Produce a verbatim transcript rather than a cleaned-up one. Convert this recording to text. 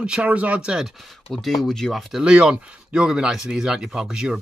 Charizard Z. We'll deal with you after. Leon, you're going to be nice and easy, aren't you, pal? Because you're a